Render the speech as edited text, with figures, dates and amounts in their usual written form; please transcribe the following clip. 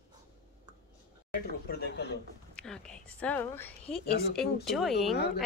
Okay, so he is enjoying.